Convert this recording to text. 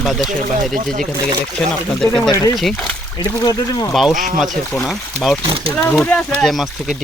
বা দেশের বাইরে যে যেখান থেকে দেখছেন আপনাদেরকে দেখাচ্ছি বাউশ মাছের পোনা, বাউশ মাছের ব্রুড, যে মাছ থেকে।